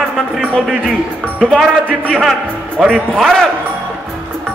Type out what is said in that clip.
प्रधानमंत्री मोदी जी दोबारा जीती हन और ये भारत।